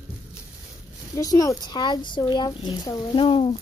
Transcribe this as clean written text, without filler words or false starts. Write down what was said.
There's no tag, so we have to kill it. No.